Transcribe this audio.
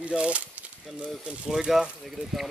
Povídal ten kolega někde tam.